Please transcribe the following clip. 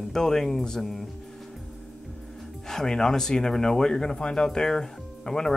Buildings, and I mean, honestly, you never know what you're going to find out there. I went around.